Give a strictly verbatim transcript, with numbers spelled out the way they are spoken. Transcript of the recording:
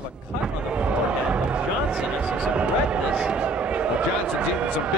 A cut on the forehead of Johnson. I see some redness. Johnson's eating some big.